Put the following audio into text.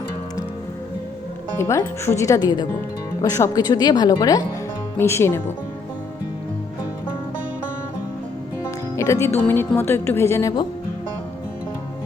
এবার সুজিটা দিয়ে দেবো। এবার সব কিছু দিয়ে ভালো করে মিশিয়ে নেব। এটা দিয়ে 2 মিনিট মতো একটু ভেজে নেব।